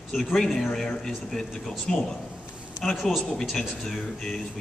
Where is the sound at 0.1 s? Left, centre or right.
Centre.